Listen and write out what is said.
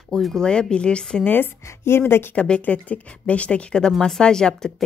Uygulayabilirsiniz. 20 dakika beklettik. 5 dakikada masaj yaptık.